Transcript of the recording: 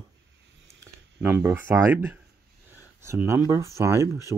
Number 5. So number 5. So